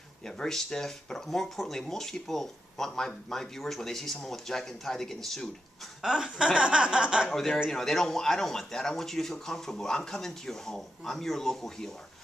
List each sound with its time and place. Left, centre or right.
0.4 s speech: centre
6.0 s speech: centre
7.3 s speech: centre